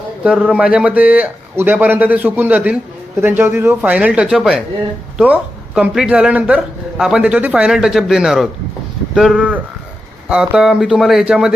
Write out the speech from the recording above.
तर माझ्या मते उद्यापर्यंत ते सुकून जातील. तर त्यांच्यावरती जो फायनल टचअप आहे तो कंप्लीट झाल्यानंतर आपण त्याच्यावरती फायनल टचअप देणार आहोत. तर आता मी तुम्हाला याच्यामध्ये.